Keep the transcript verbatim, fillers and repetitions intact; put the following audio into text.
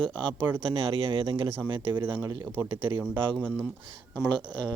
അപ്പോൾ തന്നെ അറിയാം ഏതെങ്കിലും സമയത്ത് ഇവർ തങ്ങളിൽ പൊട്ടിത്തെറി ഉണ്ടാകുമെന്നും നമ്മൾ.